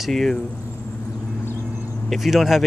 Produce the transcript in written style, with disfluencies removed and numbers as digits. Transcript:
to you. If you don't have